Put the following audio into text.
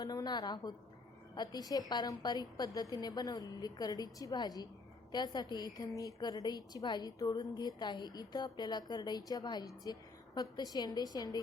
बनवणार आहोत अतिशय पारंपरिक पद्धतीने बनवलेली करडईची भाजी. त्यासाठी इथं मी करडईची भाजी तोडून घेत आहे. इथं आपल्याला करडईच्या भाजीचे फक्त शेंडे शेंडे.